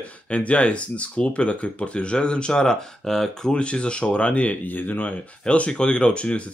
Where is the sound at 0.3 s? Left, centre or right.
Left; by 3.5 s centre.